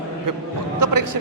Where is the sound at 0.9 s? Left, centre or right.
Right.